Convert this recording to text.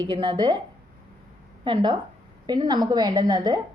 ഇരിക്കുന്നത് കണ്ടോ. പിന്നെ നമുക്ക് വേണ്ടുന്നത്